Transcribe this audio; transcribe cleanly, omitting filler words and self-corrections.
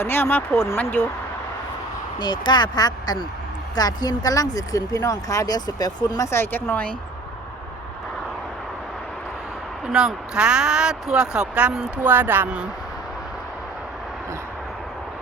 แนวมาพ่นมันอยู่ นี่ก้าผักอันกาดหินกำลังสิขึ้นพี่น้องคะเดี๋ยวสิไปฝุ่นมาใส่จักหน่อย พี่น้องคะถั่วขาวกำถั่วดำ